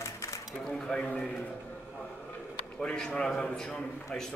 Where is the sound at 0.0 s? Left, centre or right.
Left.